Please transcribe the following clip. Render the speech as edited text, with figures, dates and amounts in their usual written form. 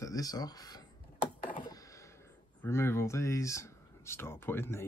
Take this off, remove all these, start putting